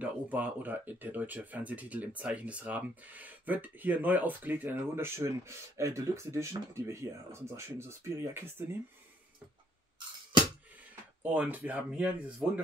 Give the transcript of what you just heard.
Der Oper oder der deutsche Fernsehtitel Im Zeichen des Raben wird hier neu aufgelegt in einer wunderschönen Deluxe Edition, die wir hier aus unserer schönen Suspiria-Kiste nehmen. Und wir haben hier dieses wunderschöne